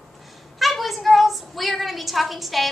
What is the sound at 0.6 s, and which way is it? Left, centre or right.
A woman's voice, centre.